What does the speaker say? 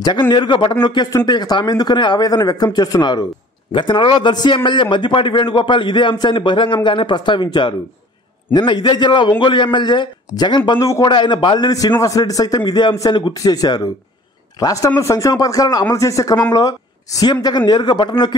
జగన్ నేరుగా బటన్ నొక్కేస్తుంటే ఇక తామెందుకనే ఆవేదన వ్యక్తం చేస్తున్నారు. గత నెలలో దర్శి ఎమ్మెల్యే మద్దిపాటి వేణుగోపాల్ ఇదే అంశాన్ని బహిరంగంగానే ప్రస్తావించారు. నిన్న ఇదే జిల్లా ఒంగోలు ఎమ్మెల్యే జగన్ బంధువు కూడా అయిన బాలినేని శ్రీనివాసరెడ్డి సైతం ఇదే అంశాన్ని గుర్తు చేశారు. రాష్ట్రంలో సంక్షేమ పథకాలను అమలు చేసే క్రమంలో సీఎం జగన్ నేరుగా బటన్ నొక్కి